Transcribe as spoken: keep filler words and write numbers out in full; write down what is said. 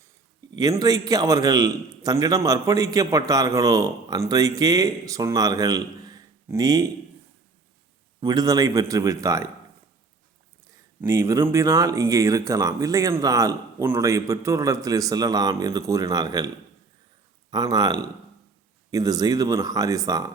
என்றைக்கு அவர்கள் தன்னிடம் அர்ப்பணிக்கப்பட்டார்களோ அன்றைக்கே சொன்னார்கள், நீ விடுதலை பெற்றுவிட்டாய், நீ விரும்பினால் இங்கே இருக்கலாம், இல்லையென்றால் உன்னுடைய பெற்றோரிடத்திலே செல்லலாம் என்று கூறினார்கள். ஆனால் இந்த ஸைத் பின் ஹாரிசா.